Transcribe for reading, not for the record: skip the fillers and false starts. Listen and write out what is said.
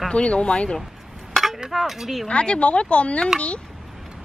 돈이 너무 많이 들어. 그래서 우리 오늘 아직 먹을 거 없는디?